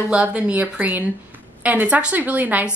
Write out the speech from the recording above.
I love the neoprene, and it's actually really nice.